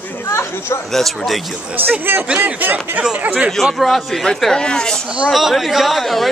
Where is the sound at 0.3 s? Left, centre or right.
Left.